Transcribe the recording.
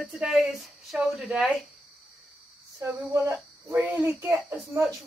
Today is shoulder day, so we want to really get as much